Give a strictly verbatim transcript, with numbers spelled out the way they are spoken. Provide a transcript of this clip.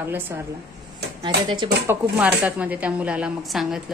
लागलं सरला. आता त्याचे पप्पा खूप मारतात म्हणजे त्या मुलाला. मग सांगितलं.